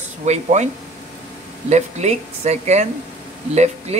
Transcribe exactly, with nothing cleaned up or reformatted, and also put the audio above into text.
Waypoint. Left click, second, left click.